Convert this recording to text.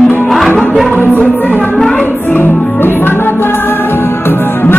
I go there with you till I'm 90. If another.